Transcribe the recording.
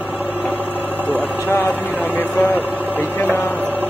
तो अच्छा आदमी हमेशा कहिथे ना।